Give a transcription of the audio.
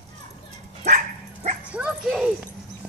Cookies!